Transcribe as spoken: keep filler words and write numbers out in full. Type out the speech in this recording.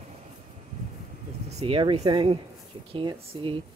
Just to see everything that you can't see.